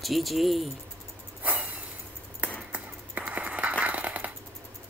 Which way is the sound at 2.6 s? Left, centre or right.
Right.